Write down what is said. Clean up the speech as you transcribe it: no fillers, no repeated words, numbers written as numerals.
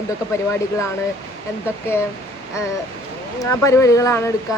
എന്തൊക്കെ പരിപാടികളാണ്, എന്തൊക്കെ പരിപാടികളാണ് എടുക്കുക.